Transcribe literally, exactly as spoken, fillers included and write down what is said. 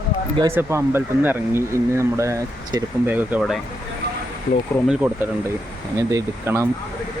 Guys, അപ്പോൾ അമ്പലത്തിൽ നിന്ന് ഇറങ്ങി. ഇന്ന് നമ്മുടെ ചെരുപ്പും ബാഗൊക്കെ ഇവിടെ ക്ലോക്ക് റൂമിൽ കൊടുത്തിട്ടുണ്ട്. ഇനി ഇത് എടുക്കണം.